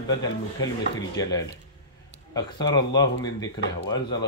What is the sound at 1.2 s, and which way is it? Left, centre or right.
Speech, centre.